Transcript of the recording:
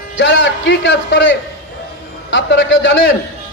যারা কি কাজ করে আপনারা কেউ জানেন?